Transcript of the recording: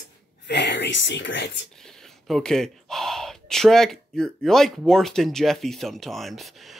Very secret. Okay. Trek, you're like worse than Jeffy sometimes.